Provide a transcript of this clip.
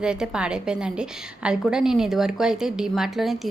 ఇదైతే పాడైపోయిందండి. అది కూడా నేను ఇదివరకు అయితే డిమార్ట్లోనే.